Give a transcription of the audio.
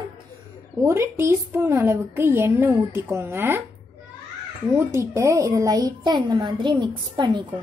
ஒரு டீஸ்பூன் அளவுக்கு எண்ணெய் ஊற்றிக்கோங்க. ஊற்றிட்டு இதை லைட்டாக இந்த மாதிரி மிக்ஸ் பண்ணிக்கோங்க.